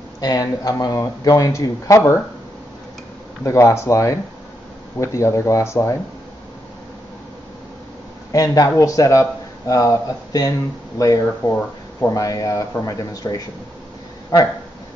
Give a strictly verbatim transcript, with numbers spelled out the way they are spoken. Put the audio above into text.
And I'm going to cover the glass slide with the other glass slide, and that will set up uh, a thin layer for, for my, uh, for my demonstration. All right.